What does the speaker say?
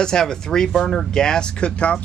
It does have a 3-burner gas cooktop.